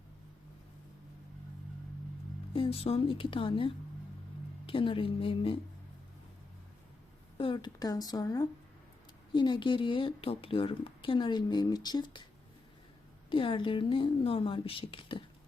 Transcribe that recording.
En son iki tane kenar ilmeğimi ördükten sonra yine geriye topluyorum. Kenar ilmeğimi çift, diğerlerini normal bir şekilde.